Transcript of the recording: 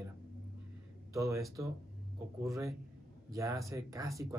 Todo esto ocurre ya hace casi